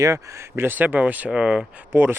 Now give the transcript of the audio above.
Є біля себе ось поросль.